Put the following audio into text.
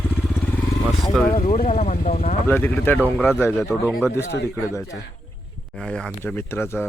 मस्त. रोड झाला म्हणताव ना. आपल्या तिकडे त्या डोंगरात जायचंय, तो डोंगर दिसतो तिकडे जायचंय. आमच्या मित्राचा.